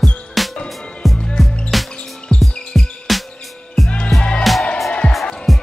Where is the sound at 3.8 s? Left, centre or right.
Left.